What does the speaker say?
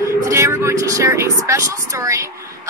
Today we're going to share a special story.